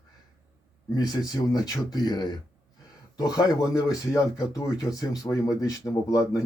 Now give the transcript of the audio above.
Місяців на 4. То хай вони росіян катують оцим своїм медичним обладнанням.